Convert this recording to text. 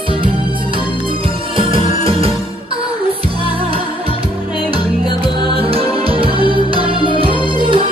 아, 사랑인가 봐.